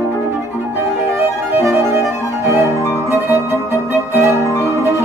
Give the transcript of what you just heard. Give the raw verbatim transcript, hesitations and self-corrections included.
(no speech)